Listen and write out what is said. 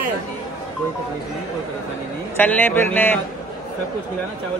कोई तकलीफ नहीं, कोई परेशानी नहीं, चलने फिरने सब कुछ खिलाना, चावल।